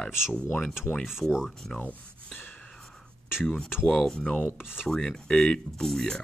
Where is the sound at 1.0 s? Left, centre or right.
Centre.